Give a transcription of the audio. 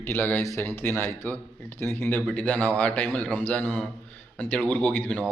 ಬಿಟ್ಟಿಲ್ಲ ಗೈಸ್, 8 ದಿನ ಆಯಿತು. 8 ದಿನದ ಹಿಂದೆ ಬಿಟ್ಟಿದ್ದೆ. ನಾವು ಆ ಟೈಮಲ್ಲಿ ರಂಜಾನು ಅಂತೇಳಿ ಊರಿಗೆ ಹೋಗಿದ್ವಿ ನಾವು.